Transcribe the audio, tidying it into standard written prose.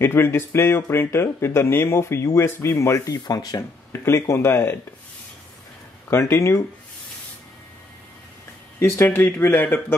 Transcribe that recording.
It will display your printer with the name of USB multifunction. Click on the add. Continue. Instantly it will add up the